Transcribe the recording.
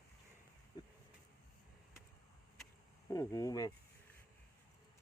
หูหูแม่